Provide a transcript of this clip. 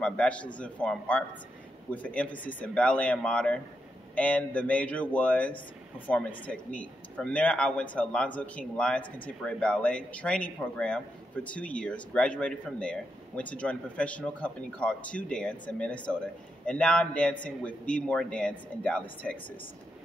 My bachelor's in Performing Arts with an emphasis in ballet and modern, and the major was performance technique. From there, I went to Alonzo King Lions Contemporary Ballet Training Program for 2 years, graduated from there, went to join a professional company called Two Dance in Minnesota, and now I'm dancing with Be More Dance in Dallas, Texas.